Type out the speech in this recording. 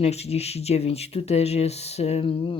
39. Tu też jest.